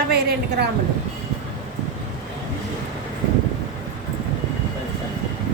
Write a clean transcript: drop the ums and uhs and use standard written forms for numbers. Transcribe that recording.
42 గ్రాములు.